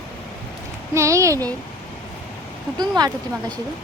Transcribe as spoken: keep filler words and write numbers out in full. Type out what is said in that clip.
नाही गेले. कुठून वाट होती मगाशी ग?